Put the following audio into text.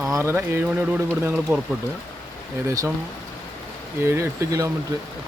6:30-7 മണിയോടുകൂടി ഇവിടുന്ന് ഞങ്ങൾ പുറപ്പെട്ടു. ഏകദേശം 7-8 കിലോമീറ്റർ.